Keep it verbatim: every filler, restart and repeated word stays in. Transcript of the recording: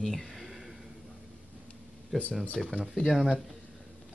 Köszönöm szépen a figyelmet!